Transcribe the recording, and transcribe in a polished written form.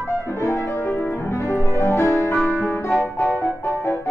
(no speech)